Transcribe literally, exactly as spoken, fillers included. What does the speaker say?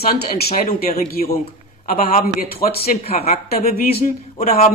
Entscheidung der Regierung. Aber haben wir trotzdem Charakter bewiesen oder haben